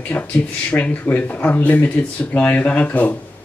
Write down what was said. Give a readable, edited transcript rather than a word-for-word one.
Captive shrink with unlimited supply of alcohol.